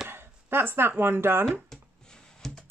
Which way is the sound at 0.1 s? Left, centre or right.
Right.